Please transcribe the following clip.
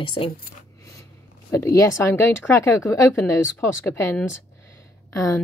Missing. But yes, I'm going to crack open those Posca pens and